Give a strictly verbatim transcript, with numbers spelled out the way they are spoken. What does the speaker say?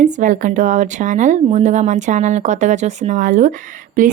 Welcome to our channel. ముందుగా మన ఛానల్ని కొత్తగా చూస్తున్న వాళ్ళు ప్లీజ్.